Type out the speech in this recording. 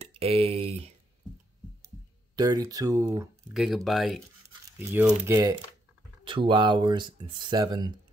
a 32 gigabyte, you'll get 2 hours and 7